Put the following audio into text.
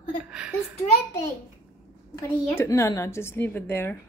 It's dripping. Put it here. No, just leave it there.